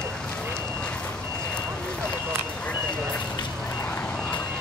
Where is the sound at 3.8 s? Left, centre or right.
Centre.